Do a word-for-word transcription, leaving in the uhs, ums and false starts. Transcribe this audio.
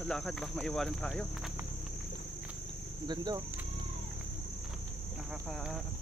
Lakad, baka maiwanan tayo. Ang ganda oh. Nakaka.